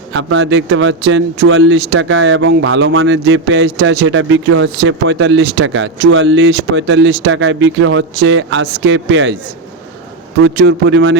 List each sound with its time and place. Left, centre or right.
0.1 s speech: right
10.4 s speech: right